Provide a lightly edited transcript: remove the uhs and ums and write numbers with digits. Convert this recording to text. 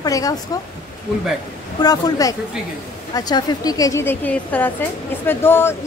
पड़ेगा उसको? Full bag, पूरा फुल बैग 50 kg। अच्छा, 50 kg। देखिए इस तरह से इसमें दो।